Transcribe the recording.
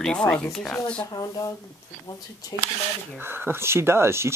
Dog. Isn't she Freaking cats. like a hound dog? Wants to chase him out of here. She does. She